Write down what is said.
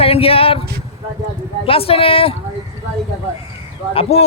Second gear, class টেনে। আপু।